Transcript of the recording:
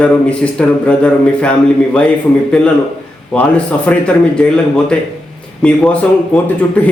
మీ sister, brother, మీ family, మీ wife, మీ పిల్లలు వాళ్ళు suffer అవుతారు. మీ జైల్లోకి పోతే మీకోసం కోర్టు చుట్టూ.